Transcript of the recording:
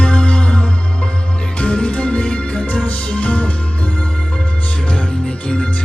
늘 그리던 네가 다시 올까? 차라리 내게.